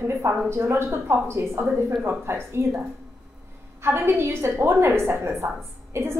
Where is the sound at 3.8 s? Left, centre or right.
Right.